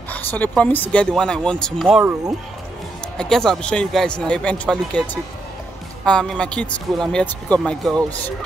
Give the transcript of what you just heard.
So they promised to get the one I want tomorrow. I guess I'll be showing you guys and I eventually get it. In my kids' school, I'm here to pick up my girls.